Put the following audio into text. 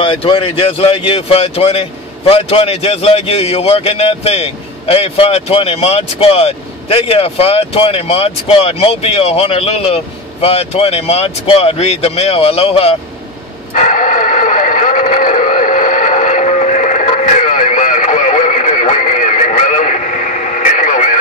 520, just like you, 520. 520, just like you. You're working that thing. Hey, 520, Mod Squad. Take care, 520, Mod Squad. Mobile, Honolulu, 520, Mod Squad. Read the mail. Aloha. Mod Squad, welcome to the weekend, big brother. You're smoking.